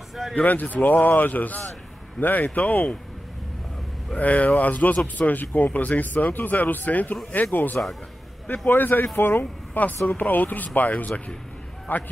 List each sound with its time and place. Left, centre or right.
0.4 s speech: left
4.2 s speech: left
10.0 s speech: left